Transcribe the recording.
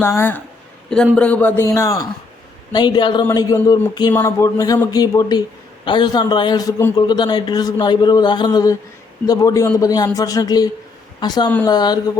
இதன் பிறகு பார்த்தீங்கன்னா நைட் 7:30 மணிக்கு வந்து ஒரு முக்கியமான போட்டி, மிக முக்கிய போட்டி ராஜஸ்தான் ராயல்ஸுக்கும் கொல்கத்தா நைட் ரைடர்ஸுக்கும் நடைபெறுவதாக இருந்தது. இந்த போட்டி வந்து பார்த்திங்கன்னா அன்ஃபார்ச்சுனேட்லி அசாமில் இருக்க.